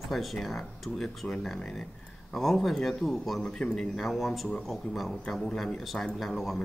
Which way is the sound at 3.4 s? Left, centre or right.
Centre.